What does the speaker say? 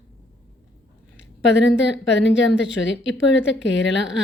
15-ാമത്തെ ചോദ്യം, ഇപ്പോഴത്തെ കേരള